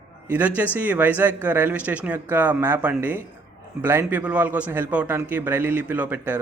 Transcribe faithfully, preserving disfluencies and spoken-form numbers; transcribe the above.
ఇది వచ్చేసి Vizag railway station యొక్క మ్యాప్ అండి. బ్లైండ్ పీపుల్ వాళ్ళ కోసం హెల్ప్ అవడానికి బ్రైలీ లిపిలో పెట్టారు.